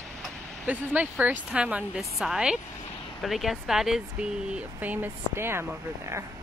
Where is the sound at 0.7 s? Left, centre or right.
Right.